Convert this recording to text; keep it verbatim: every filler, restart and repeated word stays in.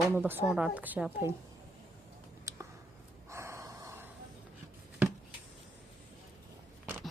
Onu da sonra artık şey yapayım.